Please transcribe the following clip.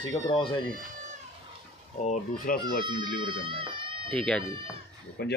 का क्रॉस है जी और दूसरा सुआ इसने डिलीवर करना है। ठीक है जी।